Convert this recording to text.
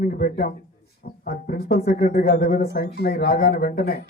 పెట్టాం. అది principal secretary గారి దగ్గర శాంక్షన్ అయ్యి రాగానే వెంటనే.